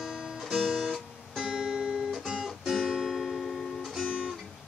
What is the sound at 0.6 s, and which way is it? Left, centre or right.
Guitar, centre.